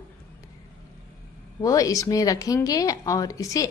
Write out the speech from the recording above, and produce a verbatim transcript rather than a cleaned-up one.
वो इसमें रखेंगे और इसे।